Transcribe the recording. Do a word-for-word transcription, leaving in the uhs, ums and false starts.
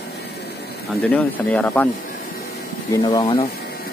Andun yun, sa may harapan. Ginawang ano,